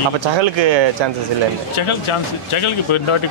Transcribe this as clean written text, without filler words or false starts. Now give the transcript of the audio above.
அப்போ சஹலுக்கு சான்சஸ் இல்லை? சஹல் சான்ஸ், சஹலுக்கு இப்போ இந்த வாட்டி.